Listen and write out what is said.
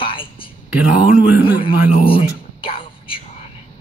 Get on with it, my lord. Galvatron.